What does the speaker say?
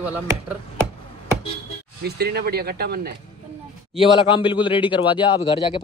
वाला मैटर मिस्त्री ने बढ़िया कट्टा मनने ये वाला काम बिल्कुल रेडी करवा दिया। अब घर जाके।